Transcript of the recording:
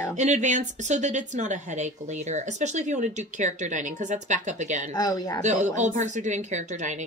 In advance so that it's not a headache later, especially if you want to do character dining, because that's back up again. Oh, yeah. All the parks are doing character dining.